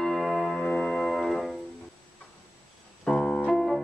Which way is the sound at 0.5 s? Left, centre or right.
Centre.